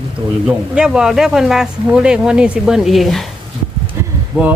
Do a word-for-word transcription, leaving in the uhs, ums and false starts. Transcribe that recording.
ตัวยง อย่าบอกเด้อเพิ่นว่าหูเลขงวดนี้สิเบิ่นอีก บ่.